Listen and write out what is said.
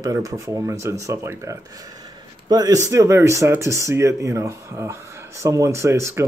Better performance and stuff like that. But it's still very sad to see it, you know. Someone says it's